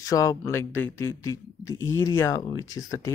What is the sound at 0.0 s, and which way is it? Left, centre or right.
Speech, centre.